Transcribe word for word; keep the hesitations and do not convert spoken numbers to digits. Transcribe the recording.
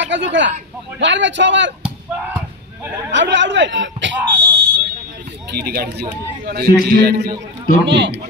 ଆକାଶ ଖେଳା ମାର ବେ ଛଅ ମାର। ଆଉଟ ଆଉଟ ଭାଇ। କିଟି ଗାଡ଼ି ଯିବ, ଗାଡ଼ି ଯିବ। Twenty.